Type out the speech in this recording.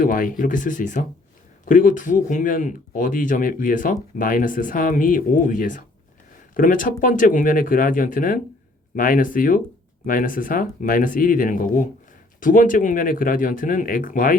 Y 이렇게 쓸 수 있어. 그리고 두 곡면 어디 점에 위에서? 마이너스 3, 2, 5 위에서. 그러면 첫 번째 곡면의 gradient는 마이너스 6, 마이너스 4, 마이너스 1이 되는 거고 두 번째 곡면의 gradient는 y.